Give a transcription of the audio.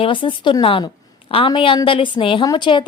నివసిస్తున్నాను. ఆమె అందలి స్నేహము చేత.